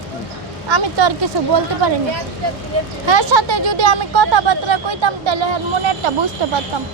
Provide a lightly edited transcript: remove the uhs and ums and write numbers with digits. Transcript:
আমি তো আর কিছু বলতে পারি না। এর সাথে যদি আমি কথাবার্তা কইতাম তাহলে এর মনেরটা বুঝতে পারতাম।